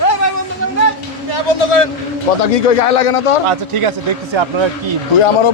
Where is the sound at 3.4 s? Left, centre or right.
Right.